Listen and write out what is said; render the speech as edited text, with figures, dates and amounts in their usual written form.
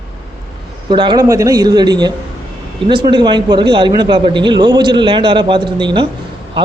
இதோட அகலம் பார்த்தீங்கன்னா 20 அடிங்க. இன்வெஸ்ட்மெண்ட்டுக்கு வாங்கி போகிறதுக்கு இது அருமையான ப்ராப்பர்ட்டிங்க. லோ பட்ஜெட்டில் லேண்ட் யாராவது பார்த்துட்டு இருந்தீங்கன்னா.